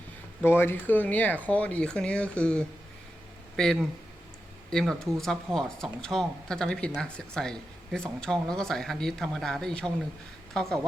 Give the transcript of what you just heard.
โดยที่เครื่องเนี้ยข้อดีเครื่องนี้ก็คือ เป็น M.2 support 2 ช่อง ถ้าจะไม่ผิดนะ ใส่ได้ 2 ช่อง แล้วก็ใส่ฮาร์ดดิสก์ธรรมดาได้อีกช่องหนึ่งเท่ากับ